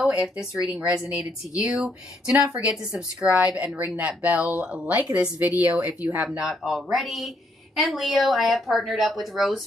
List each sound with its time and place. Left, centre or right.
0.0 s speech: centre
6.3 s speech: centre